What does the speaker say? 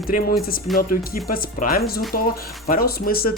Підтримується спільнотою Keepers, Primex готова переосмислити.